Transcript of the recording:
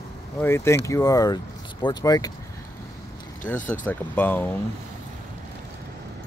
What do you think you are, sports bike? This looks like a bone.